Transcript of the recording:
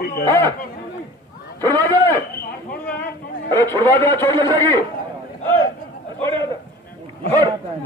छुड़वा दे, अरे छुड़वा दे, चोट लग जाएगी।